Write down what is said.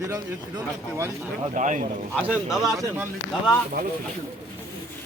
আসেন দাদা, আসেন দাদা।